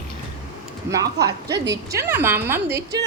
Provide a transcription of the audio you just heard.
মা খাচ্ছে, দিচ্ছে না, মাম্মাম দিচ্ছে না।